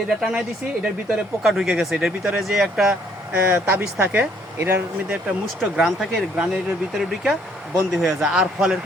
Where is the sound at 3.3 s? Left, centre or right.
Right.